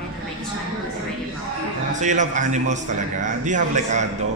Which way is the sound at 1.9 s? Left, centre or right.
Right.